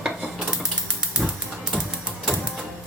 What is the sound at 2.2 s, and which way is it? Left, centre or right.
Printer, centre.